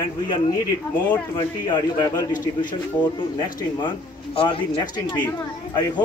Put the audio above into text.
And we are needed more 20 audio Bible distribution for to next in month or the next in week. I hope.